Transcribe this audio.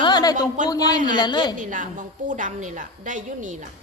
อ ได้ตรงปู่ใหญ่นี่แหละเลย นี่ล่ะ หม่องปู่ดำนี่ล่ะ ได้อยู่นี่ล่ะ